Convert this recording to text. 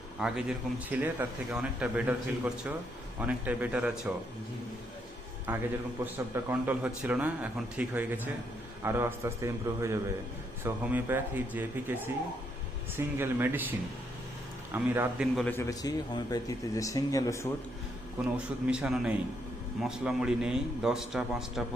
আগে যেরকম ছিলে তার থেকে অনেকটা বেটার ফিল করছো, অনেকটাই বেটার আছো। জি, better আছি। আগে যেরকম প্রস্রাবটা কন্ট্রোল হচ্ছিল না, এখন ঠিক হয়ে গেছে, আরও আস্তে আস্তে ইমপ্রুভ হয়ে যাবে। সো হোমিওপ্যাথির যে efficacy, single medicine, আমি রাত দিন বলে চলেছি, হোমিওপ্যাথিতে যে সিঙ্গেল ওষুধ, কোনো ওষুধ মিশানো নেই, মশলা মুড়ি নেই, 10টা 5টা।